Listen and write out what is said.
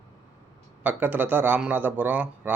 பக்கத்தில் தான் ராமநாதபுரம்.